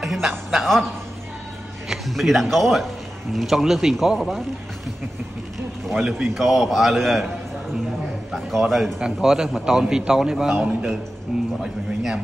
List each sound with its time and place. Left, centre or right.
0.0 s a woman's voice: centre
1.9 s speech: centre
6.0 s a man's voice: centre
6.3 s speech: centre
8.3 s speech: centre
9.0 s a man's voice: centre